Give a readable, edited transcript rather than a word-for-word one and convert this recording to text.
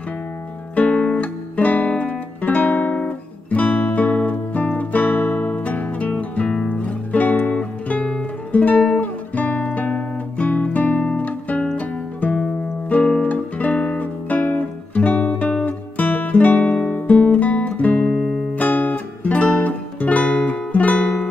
(no speech)